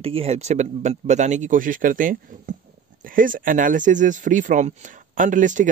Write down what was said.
की हेल्प से बताने की कोशिश करते हैं। His analysis is free from unrealistic।